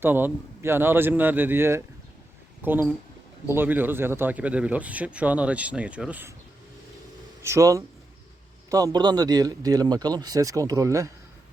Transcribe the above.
Tamam. Yani aracım nerede diye konum bulabiliyoruz ya da takip edebiliyoruz. Şu an araç içine geçiyoruz. Şu an tamam, buradan da diyelim bakalım ses kontrolüne.